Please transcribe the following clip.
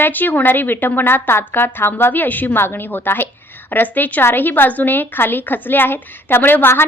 होणारी विटंबना तात्काळ थांबवावी अशी मागणी होत आहे. रस्ते चारही बाजूने खाली खचले आहेत, त्यामुळे वाहन.